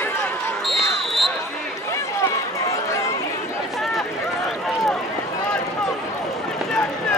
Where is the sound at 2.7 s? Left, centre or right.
Left.